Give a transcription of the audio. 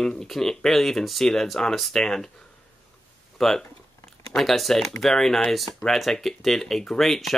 You can barely even see that it's on a stand. But like I said, very nice. Radtech did a great